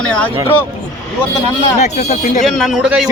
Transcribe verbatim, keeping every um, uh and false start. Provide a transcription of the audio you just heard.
ಆಗಿದ್ರು. ಇವತ್ತು ನನ್ನ ಏನ್ ನನ್ನ ಹುಡುಗ.